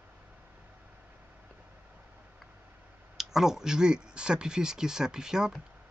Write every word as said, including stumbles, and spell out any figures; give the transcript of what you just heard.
Alors, je vais simplifier ce qui est simplifiable.